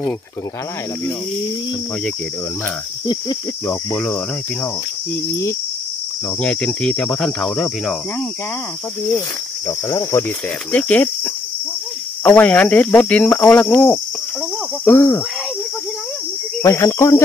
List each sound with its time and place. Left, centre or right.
6.4 s cricket: centre
10.1 s cricket: left
10.7 s cricket: left
12.2 s cricket: left
16.6 s cricket: left